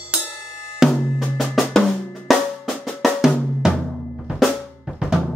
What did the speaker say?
(no speech)